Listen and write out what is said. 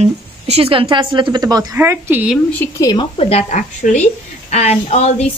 She's going to tell us a little bit about her team. She came up with that actually, and all these